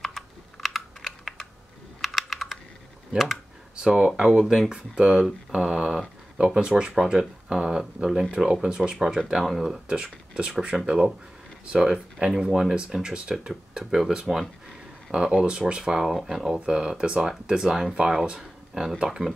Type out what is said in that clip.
Yeah, so I will link the open source project, the link to the open source project down in the description below. So if anyone is interested to build this one, all the source file and all the design files and the documentation.